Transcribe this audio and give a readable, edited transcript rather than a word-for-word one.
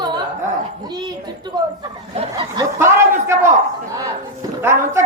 నీ జుట్టు ముత్తారం తీసుకపో, దాన్ని ఉంచ.